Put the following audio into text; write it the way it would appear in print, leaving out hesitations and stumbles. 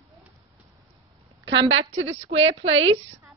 Come back to the square, please.